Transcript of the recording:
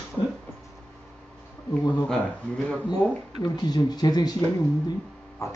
이거 네, 누르셨고 여기 지금 재생 시간이 없는데. 아.